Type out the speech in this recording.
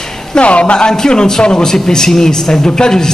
No, ma anch'io non sono così pessimista, il doppiaggio si